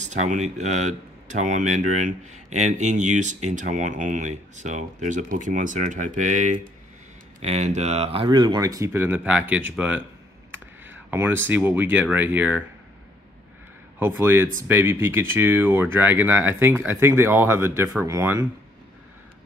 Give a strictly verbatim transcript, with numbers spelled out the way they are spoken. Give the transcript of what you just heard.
Taiwan, uh, Taiwan Mandarin, and in use in Taiwan only. So there's a Pokemon Center Taipei, and uh, I really want to keep it in the package, but I want to see what we get right here. Hopefully it's Baby Pikachu or Dragonite. I think I think they all have a different one.